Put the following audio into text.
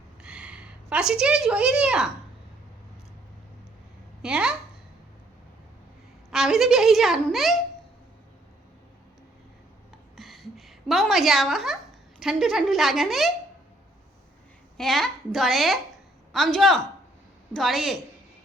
પાછી ચેવી જોઈ રહી? હે, આવી તો બેસી જવાનું નહીં. બહુ મજા આવે. હા, ઠંડુ ઠંડુ લાગે નહીં? હે ધોળે, આમ જો ધોળે.